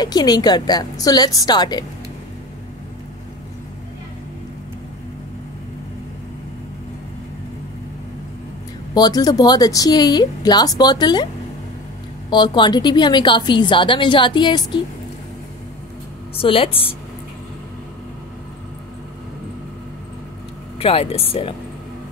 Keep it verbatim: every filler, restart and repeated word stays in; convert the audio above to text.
कि नहीं करता है। So let's start it. बोतल तो बहुत अच्छी है, ये ग्लास बोतल है और क्वांटिटी भी हमें काफ़ी ज़्यादा मिल जाती है इसकी। So let's try this serum.